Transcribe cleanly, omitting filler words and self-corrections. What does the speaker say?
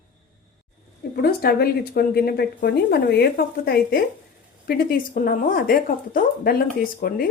ఇప్పుడు స్టవ్ వెలిగించుకొని గిన్నె పెట్టుకొని మనం ఏ కప్పుతో అయితే పిండి తీసుకున్నామో అదే కప్పుతో బెల్లం తీసుకోండి.